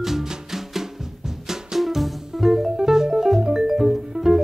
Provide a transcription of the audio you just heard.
(no speech)